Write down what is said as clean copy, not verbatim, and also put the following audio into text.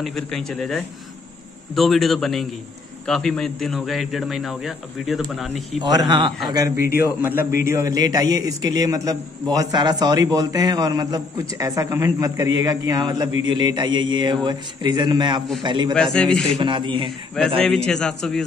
नहीं फिर कहीं चले जाए। 2 वीडियो तो बनेंगी, काफ़ी दिन हो गया, 1-1.5 महीना हो गया, अब वीडियो तो बनानी ही और हाँ, अगर वीडियो अगर लेट आई है इसके लिए मतलब बहुत सारा सॉरी बोलते हैं, और मतलब कुछ ऐसा कमेंट मत करिएगा कि हाँ मतलब वीडियो लेट आई है, ये है वो है। रीजन मैं आपको पहले ही बता दिया, इसलिए बना दिए हैं। वैसे भी 600-700 व्यूज।